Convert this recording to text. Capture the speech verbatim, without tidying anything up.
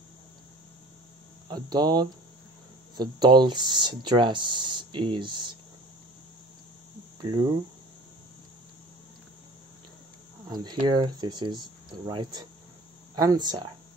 A doll. The doll's dress is blue. And here, this is the right answer.